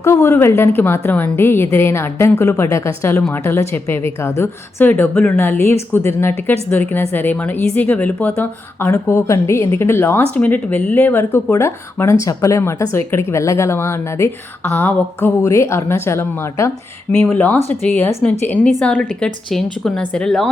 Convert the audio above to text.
ఒక్క ఊరు వెళ్ళడానికి మాత్రం అండి ఎదురైన అడ్డంకులు, పడ్డ కష్టాలు మాటల్లో చెప్పేవి కాదు. సో ఈ డబ్బులున్నా, లీవ్స్ కుదిరినా, టికెట్స్ దొరికినా సరే మనం ఈజీగా వెళ్ళిపోతాం అనుకోకండి. ఎందుకంటే లాస్ట్ మినిట్ వెళ్ళే వరకు కూడా మనం చెప్పలేమన్నమాట. సో ఇక్కడికి వెళ్ళగలమా అన్నది. ఆ ఒక్క ఊరే అరుణాచలం మాట. మేము లాస్ట్ 3 ఇయర్స్ నుంచి ఎన్నిసార్లు టికెట్స్ చేయించుకున్నా సరే.